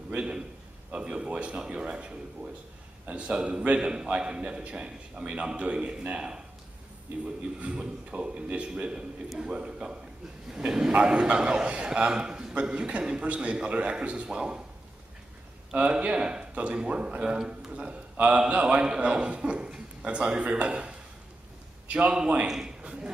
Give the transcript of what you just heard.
Rhythm of your voice, not your actual voice. And so the rhythm I can never change. I mean, I'm doing it now. You wouldn't talk in this rhythm if you weren't a Cockney. I would not know. But you can impersonate other actors as well? Yeah. Dudley Moore? No, I... No? That's not your favorite? John Wayne.